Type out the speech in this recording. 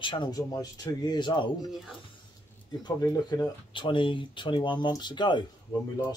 Channel's almost 2 years old. Yeah. You're probably looking at 20, 21 months ago when we last